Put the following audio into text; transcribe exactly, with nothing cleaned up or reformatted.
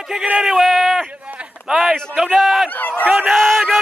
Kick it anywhere. Nice. Go down. Go down. Go.